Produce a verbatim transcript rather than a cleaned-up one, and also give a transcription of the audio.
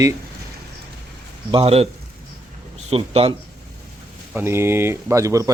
भारत, सुलतान आणि बाजीबर.